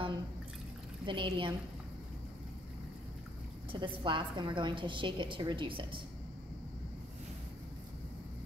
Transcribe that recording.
Vanadium to this flask, and we're going to shake it to reduce it.